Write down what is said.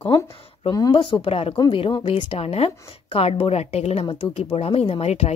இருக்கும். ரொம்ப சூப்பராக இருக்கும். வெறும் வேஸ்ட்டான கார்ட்போர்டு அட்டைகளை நம்ம தூக்கி போடாமல் இந்த மாதிரி ட்ரை.